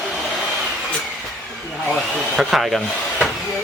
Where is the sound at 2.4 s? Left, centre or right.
Centre.